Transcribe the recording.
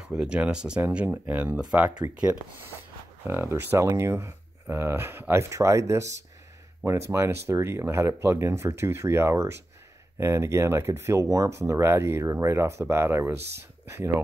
With a Genesis engine and the factory kit they're selling you. I've tried this when it's minus 30 and I had it plugged in for 2-3 hours. And again, I could feel warmth from the radiator, and right off the bat, I was,